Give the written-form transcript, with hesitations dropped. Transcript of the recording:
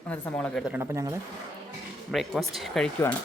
അങ്ങനത്തെ സംഭവങ്ങളൊക്കെ എടുത്തിട്ടുണ്ട്. അപ്പോൾ ഞങ്ങൾ ബ്രേക്ക്ഫാസ്റ്റ് കഴിക്കുവാണ്.